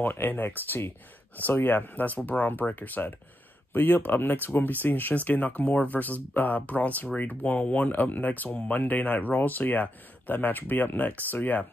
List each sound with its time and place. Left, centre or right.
0.0 s speech: left
8.5 s speech: centre
8.7 s speech: left